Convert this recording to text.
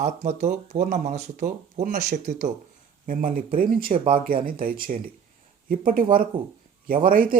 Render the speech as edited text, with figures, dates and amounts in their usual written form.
ఆత్మతో, పూర్ణ మనసుతో, పూర్ణ శక్తితో మిమ్మల్ని ప్రేమించే భాగ్యాన్ని దయచేయండి. ఇప్పటి వరకు ఎవరైతే